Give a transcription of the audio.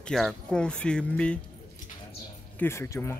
Qui a confirmé qu'effectivement.